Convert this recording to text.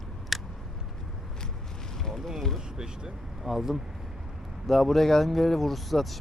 Aldın mı vuruş 5'te? Aldım. Daha buraya geldim geleli vuruşsuz atışım.